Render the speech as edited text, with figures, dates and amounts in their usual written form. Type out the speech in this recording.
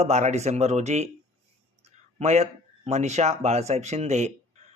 12 डिसेंबर रोजी मयत मनीषा बाळासाहेब शिंदे.